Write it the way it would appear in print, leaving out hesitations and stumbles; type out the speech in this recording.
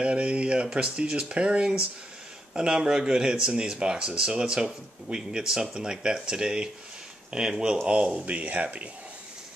Had a prestigious pairings, a number of good hits in these boxes. So let's hope we can get something like that today, and we'll all be happy.